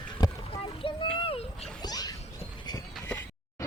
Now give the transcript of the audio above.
കളിക്കുന്നേ.